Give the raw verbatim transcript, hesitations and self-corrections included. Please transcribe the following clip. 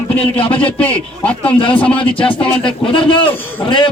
కంపెనీలకి అప్పచెప్పి మొత్తం జల సమాధి చేస్తామంటే కుదరదు. రేపు.